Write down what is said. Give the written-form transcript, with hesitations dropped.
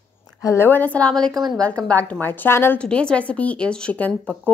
Hello and assalamu alaikum and welcome back to my channel. Today's recipe is chicken pakora.